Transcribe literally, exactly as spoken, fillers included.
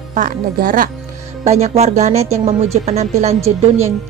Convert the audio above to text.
Pak Negara. Banyak warganet yang memuji penampilan Jedun yang